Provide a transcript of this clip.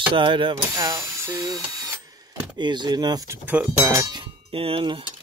Side of it out too. Easy enough to put back in.